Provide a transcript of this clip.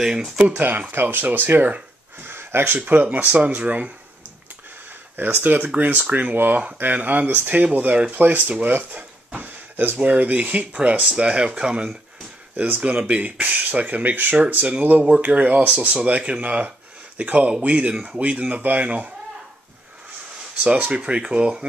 Futon couch that was here. I actually put up my son's room. I still got the green screen wall, and on this table that I replaced it with is where the heat press that I have coming is going to be, so I can make shirts and a little work area also, so that I can, they call it weeding the vinyl. So that's be pretty cool.